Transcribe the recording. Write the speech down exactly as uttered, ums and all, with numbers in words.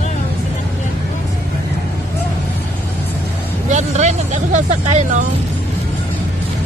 Yan rin, hindi ako sasakay, no?